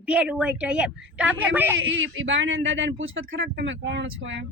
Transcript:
ફેરવું હોય તો એમ તો આપણે એમને ઈ બાને ને દાદાને પૂછો તો ખરા કે તમે કોણ છો એમ.